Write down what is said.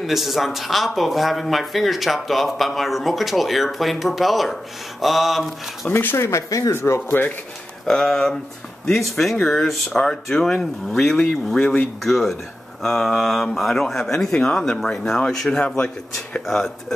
This is on top of having my fingers chopped off by my remote control airplane propeller. Let me show you my fingers real quick. These fingers are doing really, really good. I don't have anything on them right now. I should have like a